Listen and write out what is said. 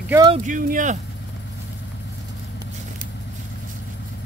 Go, Junior!